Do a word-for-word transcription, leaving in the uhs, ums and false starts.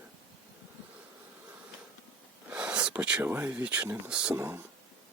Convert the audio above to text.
Спочивай вічним сном.